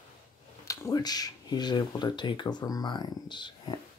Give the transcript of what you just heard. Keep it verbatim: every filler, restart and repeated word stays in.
which he's able to take over minds.